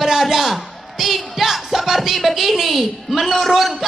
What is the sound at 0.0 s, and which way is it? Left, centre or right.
Speech, centre.